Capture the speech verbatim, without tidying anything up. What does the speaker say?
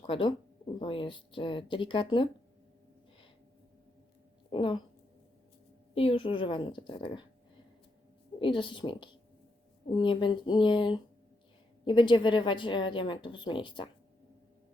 Podkładu, bo jest e, delikatny. No. I już używany do tego. I dosyć miękki. Nie, nie, nie będzie wyrywać e, diamentów z miejsca.